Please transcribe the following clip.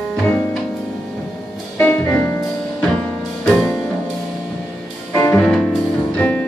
(no speech)